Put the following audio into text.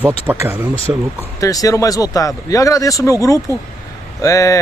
Voto pra caramba, você é louco. Terceiro mais votado. E agradeço o meu grupo.